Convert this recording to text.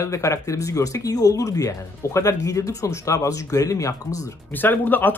De karakterimizi görsek iyi olurdu yani. O kadar giydirdik sonuçta abi, azıcık görelim ya, hakkımızdır. Misal burada at.